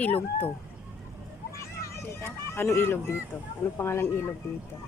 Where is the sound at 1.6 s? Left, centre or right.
Left.